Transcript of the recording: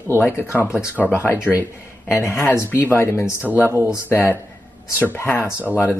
Like a complex carbohydrate and has B vitamins to levels that surpass a lot of